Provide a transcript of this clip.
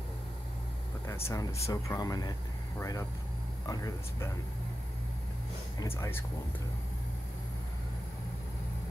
But that sound is so prominent right up under this vent. And it's ice cold too.